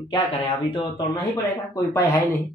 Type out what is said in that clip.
क्या करें, अभी तो तोड़ना ही पड़ेगा, कोई उपाय है नहीं।